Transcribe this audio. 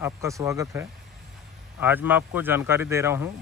आपका स्वागत है। आज मैं आपको जानकारी दे रहा हूँ।